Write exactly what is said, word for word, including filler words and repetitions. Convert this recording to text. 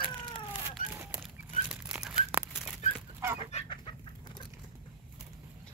(no speech)